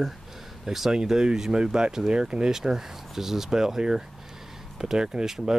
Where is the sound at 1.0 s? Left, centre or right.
Right.